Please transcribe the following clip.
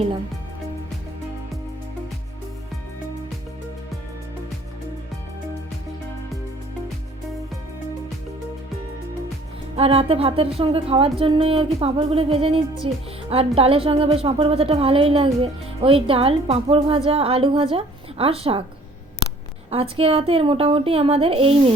নিলাম। আর রাতে ভাতের সঙ্গে খাওয়ার জন্যই আর কি পাঁপড়গুলো ভেজে নিচ্ছি। আর ডালের সঙ্গে বেশ পাঁপড় ভাজাটা ভালোই লাগবে। ওই ডাল, পাঁপড় ভাজা, আলু ভাজা আর শাক। আজকে রাতের মোটামুটি আমাদের এই।